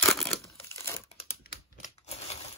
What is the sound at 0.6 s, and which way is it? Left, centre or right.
Crumpling, centre.